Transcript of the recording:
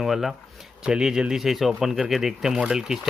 वाला। चलिए जल्दी से इसे ओपन करके देखते हैं मॉडल किस।